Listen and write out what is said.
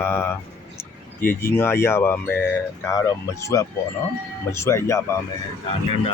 ပြည်ကြီးငါးရပါမယ်ဒါကတော့မရွက်ပေါ့နော်မရွက်ရပါမယ်ဒါနန္နာ။